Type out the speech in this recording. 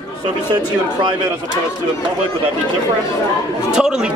So if he said to you in private as opposed to in public, would that be different? Totally.